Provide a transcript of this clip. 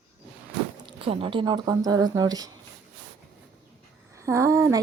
ಕನ್ನಡಿ ನೋಡ್ಕೊತ ಇರೋದು ನೋಡಿ. ಹಾಂ.